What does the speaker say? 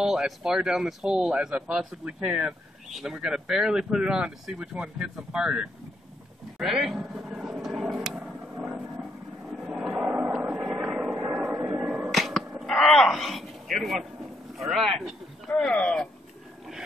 As far down this hole as I possibly can, and then we're going to barely put it on to see which one hits them harder. Ready? Ah! Good one. All right. Oh.